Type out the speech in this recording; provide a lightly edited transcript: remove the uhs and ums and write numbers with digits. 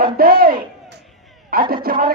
అంటే అటు చివరి.